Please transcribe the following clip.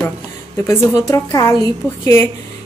Depois eu vou trocar ali, porque